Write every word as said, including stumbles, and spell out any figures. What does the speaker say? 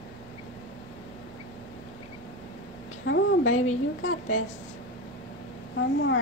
Come on, baby, you got this. One more.